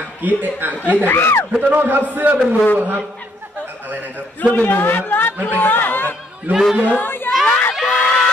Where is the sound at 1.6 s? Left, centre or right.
Right.